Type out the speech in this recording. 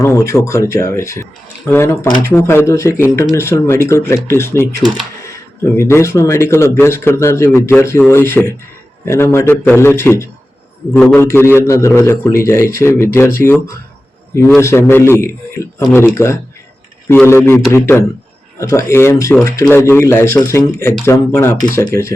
ઓછો ખર્ચ આવે છે. હવે એનો પાંચમો ફાયદો છે કે ઇન્ટરનેશનલ મેડિકલ પ્રેક્ટિસની છૂટ. તો વિદેશમાં મેડિકલ અભ્યાસ કરનાર જે વિદ્યાર્થીઓ હોય છે, એના માટે પહેલેથી જ ગ્લોબલ કેરિયરના દરવાજા ખુલી જાય છે. વિદ્યાર્થીઓ યુએસએમએલઈ અમેરિકા, પીએલએબી બ્રિટન અથવા એએમસી ઓસ્ટ્રેલિયા જેવી લાયસન્સિંગ એક્ઝામ પણ આપી શકે છે.